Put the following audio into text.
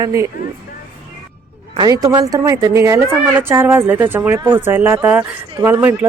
आणि तुम्हाला तर माहिती आहे, निघायलाच आम्हाला 4 वाजले, त्याच्यामुळे पोहोचायला आता तुम्हाला म्हटलं.